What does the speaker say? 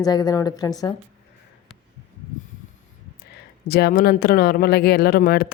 ಆಗಿದೆ ನೋಡಿ ಫ್ರೆಂಡ್ಸ. ಜಾಮೂನ್ ಅಂತೂ ನಾರ್ಮಲಾಗಿ ಎಲ್ಲರೂ ಮಾಡ್ತಾರೆ.